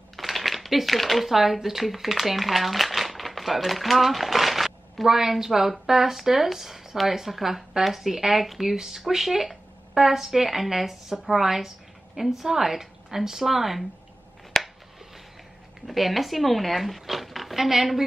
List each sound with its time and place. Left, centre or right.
0.1 s speech: centre
14.5 s a sound: centre
15.9 s speech: centre